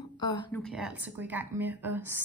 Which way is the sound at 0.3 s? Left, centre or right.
Centre.